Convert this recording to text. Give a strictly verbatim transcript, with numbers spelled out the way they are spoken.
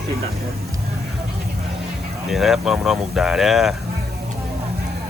นี่ครับน้องน้องมุกดาเด้อ